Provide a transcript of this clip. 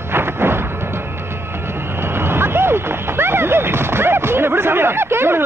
அகில், வேணாம் அகில், வேணாம், என்ன விடு. கேளு.